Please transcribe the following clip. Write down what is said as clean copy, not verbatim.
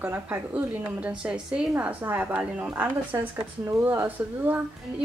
Godt nok pakket ud lige nu, men den ser I senere, og så har jeg bare lige nogle andre tasker til noder og så videre. Men i